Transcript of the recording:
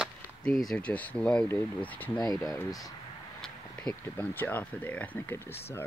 These are just loaded with tomatoes. I picked a bunch off of there. I think I just saw